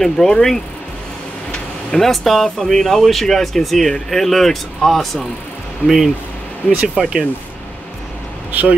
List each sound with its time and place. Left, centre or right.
0.0 s speech: centre
1.9 s speech: centre
6.6 s speech: left
7.0 s speech: centre
8.5 s speech: right